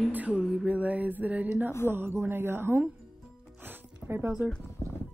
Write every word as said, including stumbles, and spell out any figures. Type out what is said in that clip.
Totally realized that I did not vlog when I got home. Right, Bowser?